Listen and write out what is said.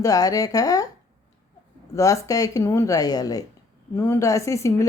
ఆరాక దోసకాయకి నూనె రాయాలి. నూనె రాసి సిమ్లో.